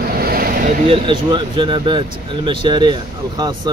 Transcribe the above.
هذه هي الأجواء بجنبات المشاريع الخاصة.